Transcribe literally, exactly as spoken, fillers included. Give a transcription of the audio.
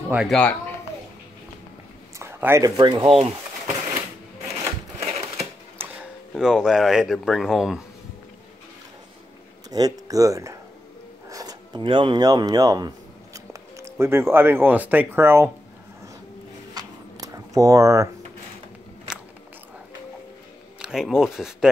I got, I had to bring home, look at all that I had to bring home. It's good. Yum, yum, yum. We've been, I've been going to Steak Creole for, I think most of steak.